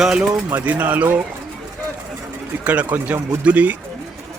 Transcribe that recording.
మదీనాలో ఇక్కడ కొంచెం బుద్ధుడి.